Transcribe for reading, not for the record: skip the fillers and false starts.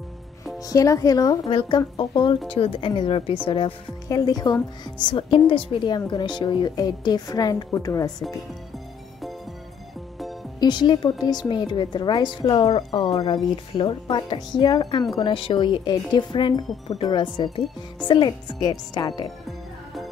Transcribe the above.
Hello, hello, welcome all to another episode of Healthy Home. So in this video I'm gonna show you a different puttu recipe. Usually puttu is made with rice flour or a wheat flour, but here I'm gonna show you a different puttu recipe. So let's get started.